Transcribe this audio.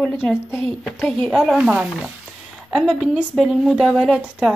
ولجنة التهيئة العمرانية. أما بالنسبة للمداولات تاع.